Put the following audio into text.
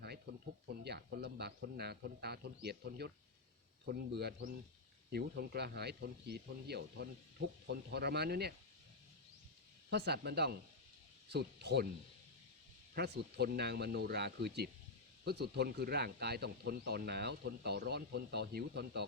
หายทนทุกข์ทนยากทนลำบากทนหนาทนตาทนเกียรติทนยศ ทนเบื่อทนหิวทนกระหายทนขี่ทนเยี่ยวทนทุกข์ทนทรมานอยู่เนี่ย เพราะสัตว์มันต้อง สุดทน พระสุดทนนางมโนราคือจิตพระสุดทนคือร่างกายต้องทนต่อหนาว ทนต่อร้อนทนต่อหิวทนต่อ